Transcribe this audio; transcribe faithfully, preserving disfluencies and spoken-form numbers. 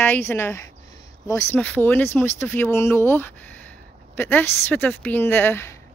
Guys, and I lost my phone, as most of you will know, but this would have been the